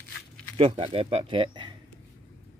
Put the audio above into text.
Duh, gak ketok, Dek.